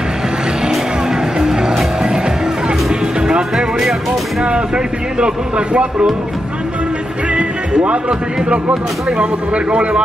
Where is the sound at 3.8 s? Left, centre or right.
Centre.